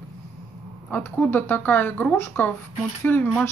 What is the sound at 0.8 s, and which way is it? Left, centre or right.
Speech, centre.